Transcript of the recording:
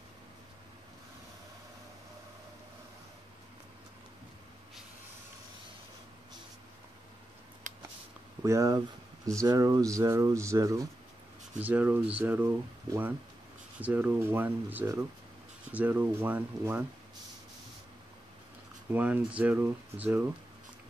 We have 0 0 0 0 0 1 0 1 0 0 1 1 1 0 0.